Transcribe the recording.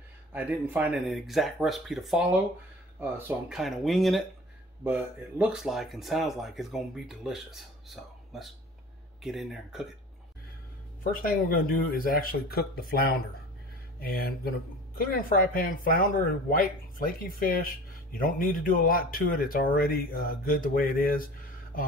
I didn't find an exact recipe to follow, so I'm kind of winging it, but it looks like and sounds like it's going to be delicious. So let's get in there and cook it. First thing we're going to do is actually cook the flounder. And I'm going to cook it in a fry pan. Flounder is white, flaky fish. You don't need to do a lot to it. It's already good the way it is.